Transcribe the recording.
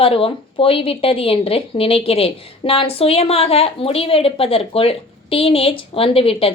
பருவம் போய்விட்டது என்று நினைக்கிறேன். நான் சுயமாக முடிவெடுப்பதற்குள் டீனேஜ் வந்துவிட்டது.